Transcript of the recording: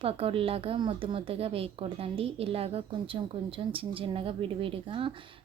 పకోడీలాగా ముద్ద ముద్దగా వేయకూడదండి. ఇలాగ కొంచెం కొంచెం చిన్న చిన్నగా విడివిడిగా.